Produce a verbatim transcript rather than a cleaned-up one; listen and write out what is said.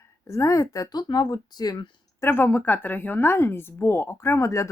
Знаєте, тут, мабуть, треба вмикати регіональність, бо окремо для